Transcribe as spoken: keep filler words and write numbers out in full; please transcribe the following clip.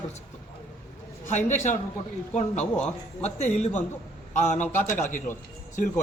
ಸಿಕ್ತು. ಆ injection order ಕೊಟ್ಟು ಇಟ್ಕೊಂಡು ನಾವು ಮತ್ತೆ ಇಲ್ಲಿ ಬಂದು ಆ, ನಾವು ಖಾತೆಗೆ ಹಾಕಿರೋದು ಸಿವಿಲ್ ಕೋರ್ಟ್.